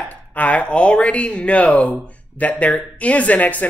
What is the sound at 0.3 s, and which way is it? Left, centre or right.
Speech, centre.